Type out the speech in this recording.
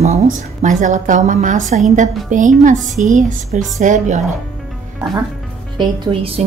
Mãos, mas ela tá uma massa ainda bem macia, você percebe, olha, tá? Feito isso.